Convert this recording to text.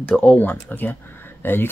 The old one, okay? And you